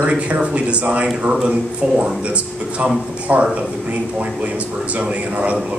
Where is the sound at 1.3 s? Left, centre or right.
Centre.